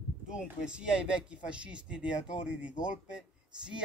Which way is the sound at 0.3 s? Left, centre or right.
Centre.